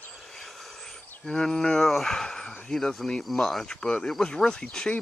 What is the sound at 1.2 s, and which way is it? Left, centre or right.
Speech, centre.